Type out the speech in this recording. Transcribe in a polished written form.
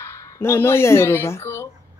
No, no, yeah, Yoruba.